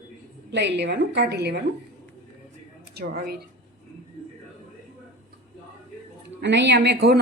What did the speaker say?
લઈ લેવાનું, કાઢી લેવાનું. જો આવી. અને અહીંયા મેં ઘઉંનો